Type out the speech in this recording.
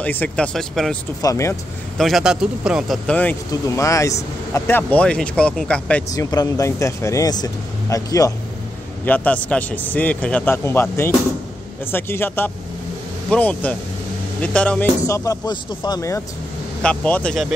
Isso aqui tá só esperando o estufamento. Então já tá tudo pronto, ó, tanque, tudo mais. Até a boia a gente coloca um carpetezinho para não dar interferência. Aqui, ó, já tá as caixas secas, já tá com batente. Essa aqui já tá pronta, literalmente só para pôr estufamento. Capota já é bem